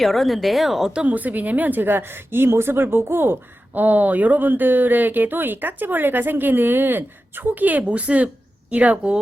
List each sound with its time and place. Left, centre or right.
0.0 s speech: centre
1.0 s a woman's voice: right